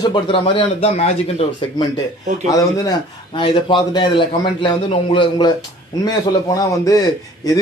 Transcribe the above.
சந்தோஷப்படுத்துற மாதிரியானது தான் மேஜிக்ன்ற ஒரு செக்மெண்ட். அதை வந்து நான் இதை பார்த்துட்டேன், இதில் கமெண்ட்ல வந்து நான் உங்களை உண்மையை சொல்ல போனால் வந்து எது.